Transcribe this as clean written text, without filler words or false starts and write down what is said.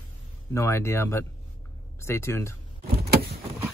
No idea, but stay tuned.